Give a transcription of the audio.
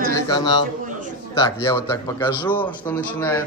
Телеканал. Так, я вот так покажу, что начинается.